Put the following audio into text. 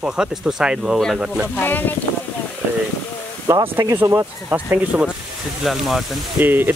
पख त्यस्तो सायद भयो होला घटना। ए ल हस्, thank you so much. Has, thank you so much. Siddhilal Maharjan. A.